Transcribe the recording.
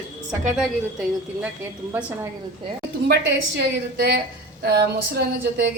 ಸಖತ್ತಾಗಿರುತ್ತೆ ಇದು ತಿನ್ನೋಕ್ಕೆ, ತುಂಬ ಚೆನ್ನಾಗಿರುತ್ತೆ, ತುಂಬ ಟೇಸ್ಟಿಯಾಗಿರುತ್ತೆ. ಮೊಸರನ್ನ ಜೊತೆಗೆ.